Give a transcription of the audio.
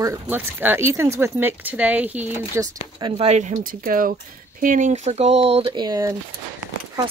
Ethan's with Mick today. He just invited him to go panning for gold and